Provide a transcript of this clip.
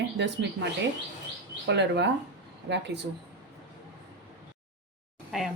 10 minute માટે પલળવા રાખીશું. અહીંયા.